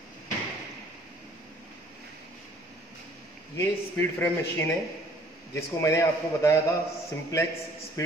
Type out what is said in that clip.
ये speed frame machine है जिसको मैंने आपको बताया था, सिंप्लेक्स स्पीड।